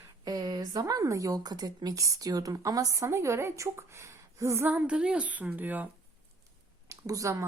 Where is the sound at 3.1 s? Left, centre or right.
Right.